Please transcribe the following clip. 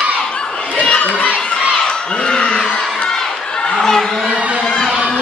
Wait a minute.